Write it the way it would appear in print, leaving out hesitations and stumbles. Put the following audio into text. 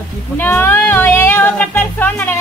No, ella es otra persona.